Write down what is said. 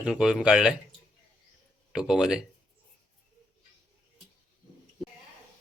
कोळीम काढलाय टोपामध्ये.